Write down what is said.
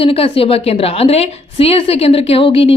ಸೇವಾ ಕೇಂದ್ರ ಅಂದ್ರೆ CSC ಕೇಂದ್ರಕ್ಕೆ ಹೋಗಿ ನೀವು.